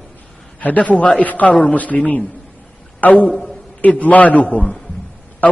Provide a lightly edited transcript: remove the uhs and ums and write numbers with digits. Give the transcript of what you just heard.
هدفها إفقار المسلمين أو إضلالهم.